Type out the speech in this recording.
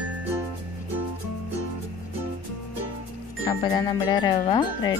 അപ്പോൾ ഇതാ നമ്മുടെ റവ റെഡി.